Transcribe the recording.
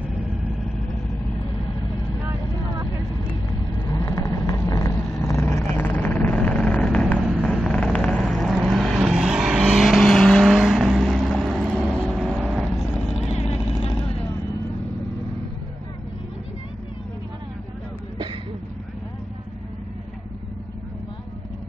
No, no tengo más calcetines.